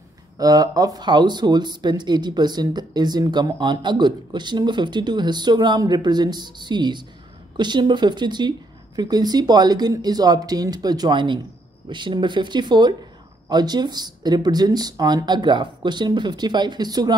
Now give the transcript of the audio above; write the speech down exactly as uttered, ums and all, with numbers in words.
uh, of household spends eighty percent his income on a good. Question number fifty-two, histogram represents series. Question number fifty-three, frequency polygon is obtained by joining. Question number fifty-four, ogives represents on a graph. Question number fifty-five, histogram.